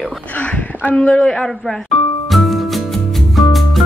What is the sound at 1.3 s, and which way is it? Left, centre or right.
Speech, centre.